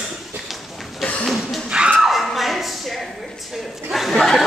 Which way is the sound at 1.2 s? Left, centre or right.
Centre.